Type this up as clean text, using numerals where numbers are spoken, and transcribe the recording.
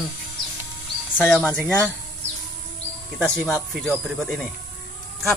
Saya mancingnya, kita simak video berikut ini.